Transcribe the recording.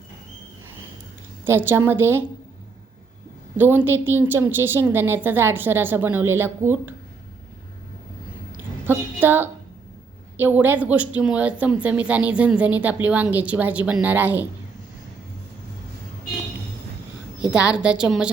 त्याच्यामध्ये 2 ते 3 चमचे शेंगदाण्याचा जाडसर असा बनवलेला कूट. फक्त एवढ्याच गोष्टीमुळं चमचमीत आणि झणझणीत आपली वांग्याची भाजी बनणार आहे. इथं अर्धा चम्मच.